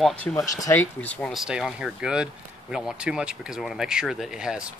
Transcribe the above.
Want too much tape, we just want to stay on here good. We don't want too much because we want to make sure that it has